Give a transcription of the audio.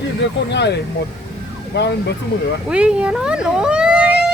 ที่เนี่ยโคตรง่ายเลยหมด ว่ามันเบิร์ดซุมือวะ อุ้ยเฮียนอนโอ้ย